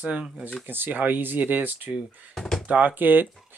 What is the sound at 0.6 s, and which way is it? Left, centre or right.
Speech, right.